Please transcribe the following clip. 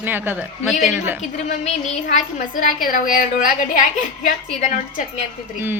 ಹಾಕದ. ಮತ್ತೇನಿಲ್ಲ. ನೀವೇನ್ ಹಾಕಿದ್ರಿ ಮಮ್ಮಿ? ನೀರ್ ಹಾಕಿ, ಮೊಸರು ಹಾಕಿ, ಅದ್ರಾಗ ಎರಡು ಉಳ್ಳಾಗಡ್ಡಿ ಹಾಕಿ ಸೀದಾ ನೋಡಿ ಚಟ್ನಿ ಅಂತಿದ್ರಿ.